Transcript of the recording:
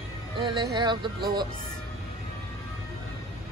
And they have the blow-ups.